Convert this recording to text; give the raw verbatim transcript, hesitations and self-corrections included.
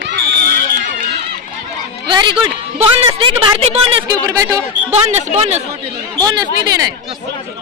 Very good. Bonus देख Bharti, bonus के ऊपर बैठो। Bonus bonus bonus नहीं देना है।